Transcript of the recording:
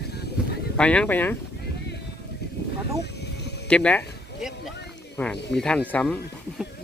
ไปยังไปยัง ปลาดุก เก็บแล้ว เก็บเนี่ย มีท่านซ้ำ